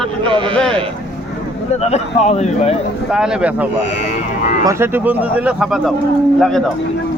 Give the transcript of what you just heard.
দেওয়া যাবে? তাহলে বেচাবা। 65 বন্ধু দিলে ছাপা দাও, লাগে দাও।